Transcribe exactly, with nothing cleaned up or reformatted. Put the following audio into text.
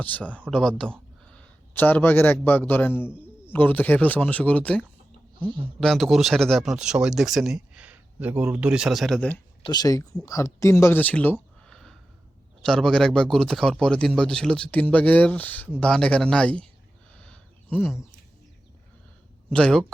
আচ্ছা ওটা বাদ দাও। চার ভাগের এক ভাগ ধরেন গরুতে খেয়ে ফেলছে মানুষের গরুতে। হুম, দেখেন তো গরু ছাইড়ে দেয়, আপনারা তো সবাই দেখছেনই যে গরুর দড়ি ছাড়া ছাইড়ে দেয়। তো সেই আর তিন ভাগ যে ছিল, চার ভাগের এক ভাগ গরুতে খাওয়ার পরে তিন ভাগ যে ছিল, তিন ভাগের ধান এখানে নাই। হুম, যাই হোক।